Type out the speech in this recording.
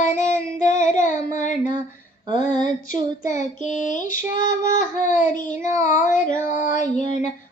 Anandaramana Achyuta Keshava Harinarayana.